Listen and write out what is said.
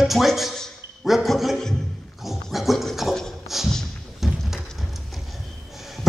Twix, real quickly. Come on, real quickly, come on.